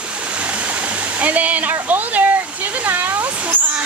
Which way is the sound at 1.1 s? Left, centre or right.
Right.